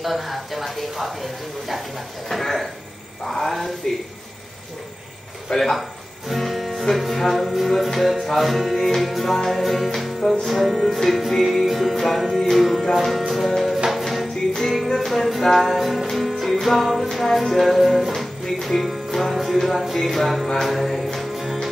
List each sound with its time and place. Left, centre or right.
0.0 s music: centre
3.3 s speech: centre
5.5 s speech: centre
6.2 s music: centre
8.7 s speech: centre
9.2 s music: centre
11.6 s music: centre
12.4 s music: centre
14.3 s music: centre
15.0 s music: centre
21.2 s music: centre